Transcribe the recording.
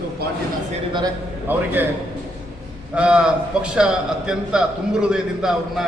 ಪಾರ್ಟಿನ ಸೇರಿದ್ದಾರೆ. ಅವರಿಗೆ ಪಕ್ಷ ಅತ್ಯಂತ ತುಂಬು ಹೃದಯದಿಂದ ಅವ್ರನ್ನ.